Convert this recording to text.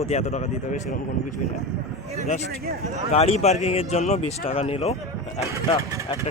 প্রতি এত টাকা দিতে হবে সেরকম কোনো কিছুই না। জাস্ট গাড়ি পার্কিংয়ের জন্য 20 টাকা নিল একটা একটা।